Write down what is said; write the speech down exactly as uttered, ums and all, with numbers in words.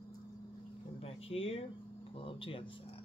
Come back here, pull over to the other side.